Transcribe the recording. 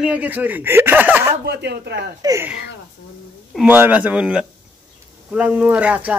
के छोरी। मगर भाषा बोल्नु ल। कुलाङ नुवा राचा।